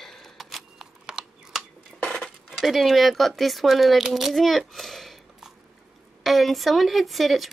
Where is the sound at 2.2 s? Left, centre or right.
Centre.